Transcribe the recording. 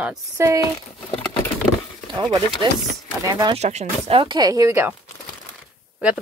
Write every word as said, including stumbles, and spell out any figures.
Let's say. Oh, what is this? I think I found instructions. Okay, here we go. We got the